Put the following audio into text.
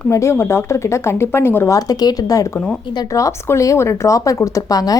முன்னாடி உங்கள் டாக்டர் கிட்ட கண்டிப்பாக நீங்கள் ஒரு வார்த்தை கேட்டுட்டு தான் எடுக்கணும். இந்த ட்ராப்ஸ்குள்ளேயே ஒரு ட்ராப்பர் கொடுத்துருப்பாங்க.